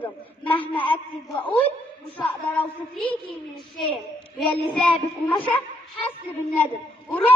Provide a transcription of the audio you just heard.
مهما اكتب وأقول مش هقدر اوصف ليكي من الشام، ويلي سابك ومشى حس بالندم.